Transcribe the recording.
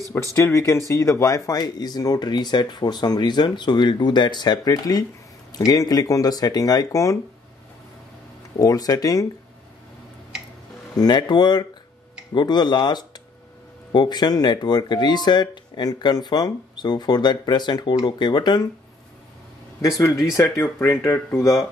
But still we can see the Wi-Fi is not reset for some reason, so we'll do that separately. Again, click on the setting icon, all setting, network, go to the last option, network reset, and confirm. So for that, press and hold OK button. This will reset your printer to the